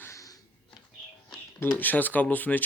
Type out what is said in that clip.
Bu şarj kablosunu.